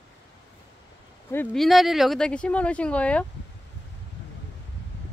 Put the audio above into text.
왜 미나리를 여기다 이렇게 심어 놓으신 거예요?